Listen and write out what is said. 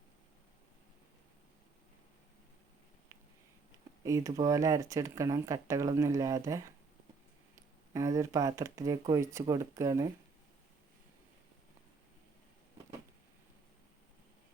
ഇതുപോലെ അരച്ചെടുക്കണം, കട്ടകളൊന്നുമില്ലാതെ. അതൊരു പാത്രത്തിലേക്ക് ഒഴിച്ച് കൊടുക്കുകയാണ്.